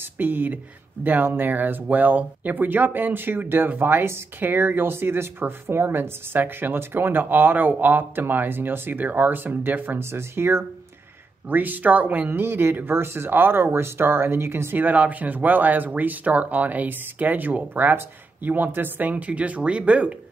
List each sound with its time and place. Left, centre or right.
0.0 s speech: right
11.4 s speech: right
12.3 s speech: right